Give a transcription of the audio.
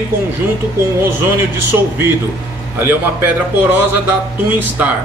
Em conjunto com o ozônio dissolvido. Ali é uma pedra porosa da Twinstar.